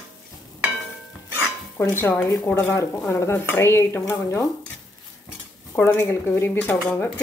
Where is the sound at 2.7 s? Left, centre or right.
Left.